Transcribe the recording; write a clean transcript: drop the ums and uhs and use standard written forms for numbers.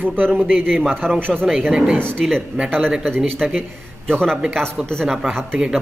ফুটওয়্যারের মধ্যে এই যে মাথার অংশ আছে না, এখানে একটা স্টিলের মেটালের একটা জিনিস থাকে, যখন আপনি কাজ করতেছেন আপনার হাত থেকে একটা